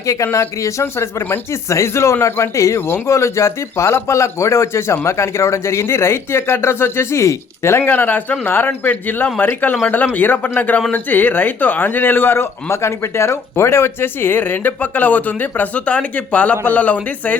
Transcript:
కన్నా క్రియేషన్ సరే మరి మంచి సైజులో ఉన్నటువంటి ఒంగోలు జాతి పాలపల్ల కోడె వచ్చేసి అమ్మకానికి రావడం జరిగింది. రైతు యొక్క అడ్రస్ వచ్చేసి తెలంగాణ రాష్ట్రం నారాయణపేట జిల్లా మరికల్ మండలం ఈరపట్నం గ్రామం నుంచి రైతు ఆంజనేయులు గారు అమ్మకానికి పెట్టారు. కోడె వచ్చేసి రెండు పక్కల పోతుంది. ప్రస్తుతానికి పాలపల్లలో ఉంది. సైజు.